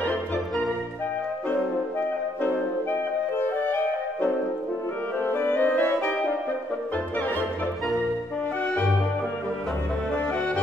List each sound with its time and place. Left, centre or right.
2.4 s music: left
5.2 s music: left